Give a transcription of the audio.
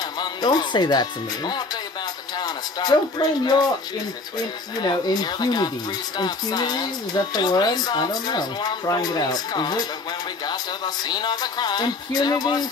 Don't say that to me. Don't blame your impunity. Impunity? Is that the word? I don't know. Trying it out. Is it? Impunity?